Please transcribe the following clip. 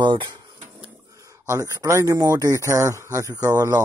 Road. I'll explain in more detail as we go along.